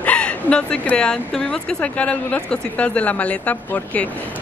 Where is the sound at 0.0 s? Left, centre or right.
Centre.